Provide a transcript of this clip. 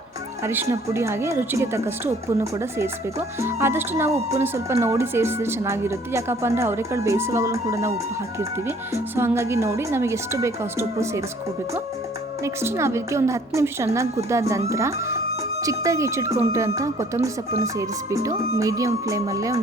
ಅರಿಶಿನ ಪುಡಿ ಹಾಗೆ ರುಚಿಗೆ ತಕ್ಕಷ್ಟು ಉಪ್ಪನ್ನು ಕೂಡ ಸೇರಿಸಬೇಕು. ಆದಷ್ಟು ನಾವು ಉಪ್ಪನ್ನು ಸ್ವಲ್ಪ ನೋಡಿ ಸೇರಿಸಿದ್ರೆ ಚೆನ್ನಾಗಿರುತ್ತೆ. ಯಾಕಪ್ಪ ಅಂದರೆ ಅವರೆಕಾಳು ಬೇಯಿಸುವಾಗಲೂ ಕೂಡ ನಾವು ಉಪ್ಪು ಹಾಕಿರ್ತೀವಿ. ಸೊ ಹಾಗಾಗಿ ನೋಡಿ ನಮಗೆ ಎಷ್ಟು ಬೇಕೋ ಅಷ್ಟು ಉಪ್ಪು ಸೇರಿಸ್ಕೋಬೇಕು. ನೆಕ್ಸ್ಟ್ ನಾವು ಇದಕ್ಕೆ ಒಂದು 10 ನಿಮಿಷ ಚೆನ್ನಾಗಿ ಕುದ್ದಾದ ನಂತರ ಚಿಕ್ಕದಾಗಿ ಹೆಚ್ಚಿಟ್ಕೊಂಡಿರೋಂಥ ಕೊತ್ತಂಬರಿ ಸೊಪ್ಪನ್ನು ಸೇರಿಸ್ಬಿಟ್ಟು ಮೀಡಿಯಮ್ ಫ್ಲೇಮಲ್ಲೇ.